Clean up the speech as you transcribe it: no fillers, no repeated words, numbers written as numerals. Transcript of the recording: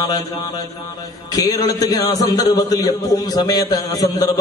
കേരളത്തിലെ ആ സന്ദർഭത്തിൽ എപ്പവും സമയത്ത് ആ സന്ദർഭ.